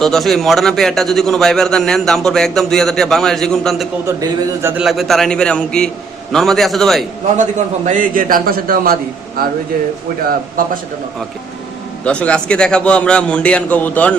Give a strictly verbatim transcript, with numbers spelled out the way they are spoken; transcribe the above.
তো দর্শক, এই মডার্না পেয়ারটা যদি কোনো ভাই ব্রাদার নেন, দাম পড়বে একদম দুই হাজার টাকা। বাংলাদেশ যে কোনো প্রান্তে কবুতর ডেলিভারি যাদের লাগবে তারাই নেবেন। এমনকি নর্মাদি আছে তো ভাই? নর্মাদি কনফার্ম ভাই, এই যে ডান পাশেরটা মাদি আর ওই যে ওইটা বাম পাশেরটা নর। ওকে দর্শক, আজকে দেখাবো আমরা মুন্ডিয়ান কবুতর।